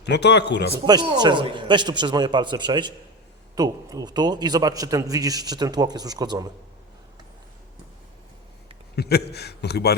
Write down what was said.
No to akurat. Weź tu przez moje palce przejdź. Tu, tu, tu i zobacz, czy ten, widzisz, czy ten tłok jest uszkodzony. No chyba.